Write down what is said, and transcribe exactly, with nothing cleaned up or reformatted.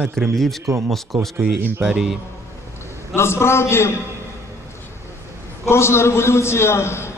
Кремлівсько-Московської імперії. Насправді, кожна революція.